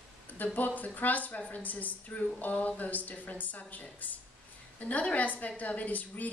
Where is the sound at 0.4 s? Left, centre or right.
Left.